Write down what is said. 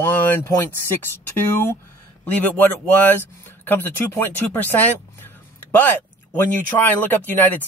1.62, leave it what it was, comes to 2.2%. But when you try and look up the United